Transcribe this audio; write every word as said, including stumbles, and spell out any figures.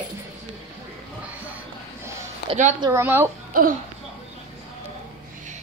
I dropped the remote. Ugh.